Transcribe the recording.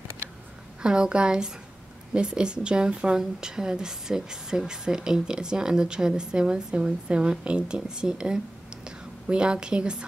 Hello guys, this is Jen from Trade668.cn and Trade7778.cn. We are Kicks.